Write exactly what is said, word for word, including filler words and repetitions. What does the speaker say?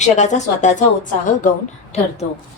शिक्षकाचा स्वतःचा उत्साह गौण ठरतो.